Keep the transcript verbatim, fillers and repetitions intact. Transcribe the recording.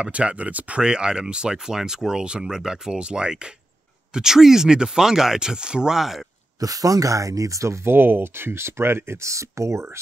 Habitat that its prey items like flying squirrels and redback voles like. The trees need the fungi to thrive. The fungi needs the vole to spread its spores.